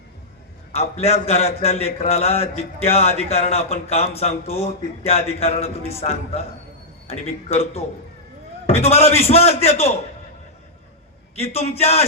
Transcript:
आपल्याच घरातल्या लेकराला जितक्या अधिकारानं आपण काम सांगतो तितक्या अधिकारानं तुम्ही सांगता आणि मी करतो. मी तुम्हाला विश्वास देतो की तुमच्या.